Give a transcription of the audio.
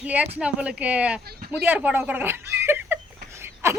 இல்லையாச்சும் நம்மளுக்கு முதியார் புடவை கொடுக்குறாங்க.